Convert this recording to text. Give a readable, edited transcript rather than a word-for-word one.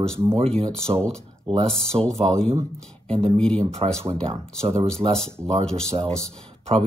Was more units sold, less sold volume, and the median price went down. So there was less larger sales, probably.